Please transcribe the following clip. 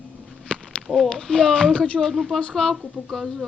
О, я вам хочу одну пасхалку показать.